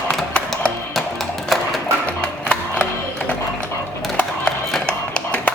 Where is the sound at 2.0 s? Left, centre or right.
Centre.